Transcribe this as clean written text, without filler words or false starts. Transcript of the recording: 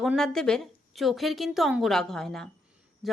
জগন্নাথ দেবের চোখের কিন্তু অঙ্গরাগ হয় না।